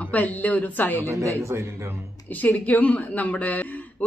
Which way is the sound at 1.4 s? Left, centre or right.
Right.